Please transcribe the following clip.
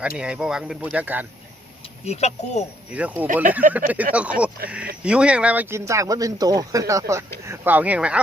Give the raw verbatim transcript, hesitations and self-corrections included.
อันนี้ให้พ่อหวังเป็นผู้จัดการ อีกสักครู่ อีกสักครู่บ่เลย อีกสักครู่หิวแห้งแล้วมากินสร้างมันเป็นโต เปล่าแห้งแล้ว